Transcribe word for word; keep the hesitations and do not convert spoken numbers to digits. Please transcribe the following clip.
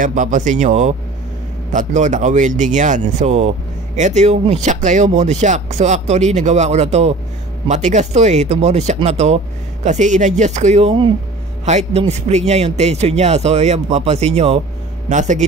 Ayan, papansin nyo, oh. Tatlo, naka-welding yan. So, ito yung shock kayo, monoshock. So, actually, nagawa ko na to. Matigas to eh, itong monoshock na to. Kasi in-adjust ko yung height ng spring niya, yung tension niya. So, ayan, papansin nyo, nasa gitna.